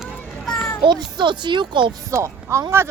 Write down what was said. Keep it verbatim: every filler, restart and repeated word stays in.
없어, 지우 거 없어. 안 가져.